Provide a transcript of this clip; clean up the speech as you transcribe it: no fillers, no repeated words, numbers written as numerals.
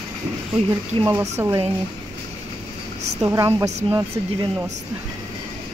Огірки малосолені. 100 грам 18,90.